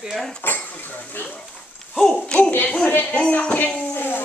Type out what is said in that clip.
Ho, ho, ho, ho.